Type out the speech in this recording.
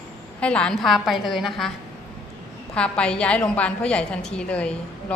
ให้หลานพาไปเลยนะคะ พาไปย้ายโรงพยาบาลพ่อใหญ่ทันทีเลย